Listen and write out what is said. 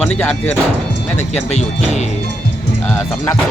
วันนี้จะอัญเชิญแม่ตะเคียนไปอยู่ที่ สำนักส